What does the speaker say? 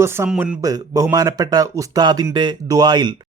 ദിവസം മുൻപ് ബഹുമാനപ്പെട്ട ഉസ്താദിന്റെ ദുആയിൽ.